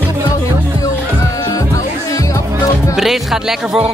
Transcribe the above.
Brit gaat lekker voor een